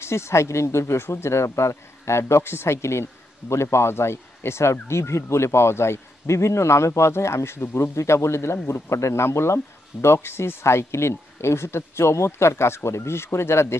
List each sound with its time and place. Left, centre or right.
0.0 s speech: left